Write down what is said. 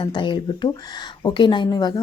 ಅಂತ ಹೇಳ್ಬಿಟ್ಟು. ಓಕೆ, ನಾನು ಇವಾಗ.